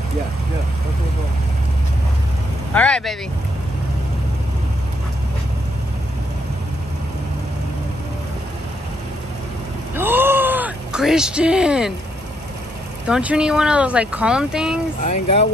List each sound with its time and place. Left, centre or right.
2.7 s speech: centre
9.9 s groan: centre
13.0 s speech: centre
15.0 s speech: left